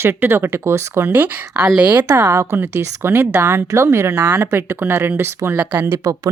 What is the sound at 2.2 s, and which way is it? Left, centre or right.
Speech, right.